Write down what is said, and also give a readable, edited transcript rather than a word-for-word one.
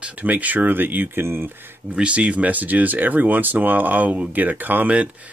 to make sure that you can receive messages. Every once in a while, I'll get a comment.